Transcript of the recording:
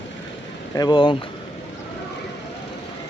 এবং।